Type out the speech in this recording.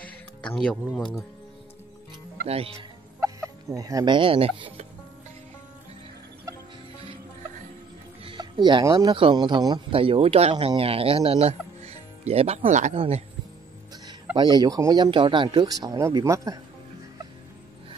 Tận dụng luôn mọi người. Đây, hai bé này nè. Nó dạng lắm, nó thuần thuần lắm. Tại Vũ cho ăn hàng ngày nên dễ bắt nó lại thôi nè. Bởi vậy Vũ không có dám cho ra trước, sợ nó bị mất á.